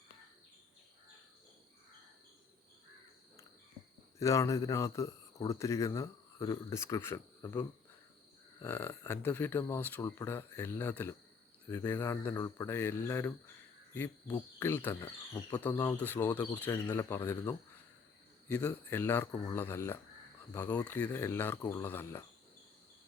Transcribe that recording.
ഇതാണ് ഇതിനകത്ത് കൊടുത്തിരിക്കുന്ന ഒരു ഡിസ്ക്രിപ്ഷൻ. അപ്പം at the feet of master ഉൾപ്പെടെ എല്ലാത്തിലും, വിവേകാനന്ദൻ ഉൾപ്പെടെ എല്ലാവരും ഈ ബുക്കിൽ തന്നെ 31-ാമത്തെ ശ്ലോകത്തെക്കുറിച്ച് ഞാൻ ഇന്നലെ പറഞ്ഞിരുന്നു. ഇത് എല്ലാവർക്കും ഉള്ളതല്ല, ഭഗവത്ഗീത എല്ലാവർക്കും ഉള്ളതല്ല.